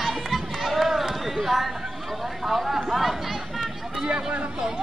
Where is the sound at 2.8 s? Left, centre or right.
Centre.